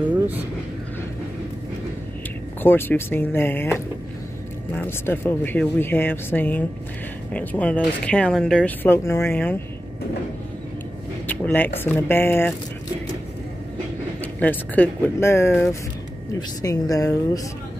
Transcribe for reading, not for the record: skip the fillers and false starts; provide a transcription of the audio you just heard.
Of course, we've seen that. A lot of stuff over here we have seen. There's one of those calendars floating around. Relax in the bath. Let's cook with love. You've seen those.